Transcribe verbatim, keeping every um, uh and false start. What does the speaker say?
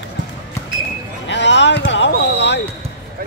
Mẹ ơi, có lỗ rồi.